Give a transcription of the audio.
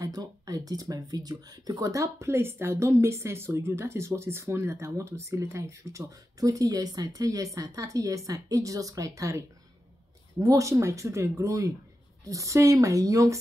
I don't edit my video because that place that don't make sense to you, that is what is funny that I want to see later in future. 20 years time, 10 years time, 30 years time, if Jesus Christ tarry. Watching my children growing, seeing my young.